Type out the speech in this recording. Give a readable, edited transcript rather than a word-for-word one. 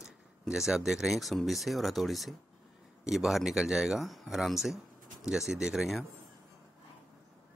जैसे आप देख रहे हैं, एक सुम्बी से और हथौड़ी से ये बाहर निकल जाएगा आराम से, जैसे देख रहे हैं आप।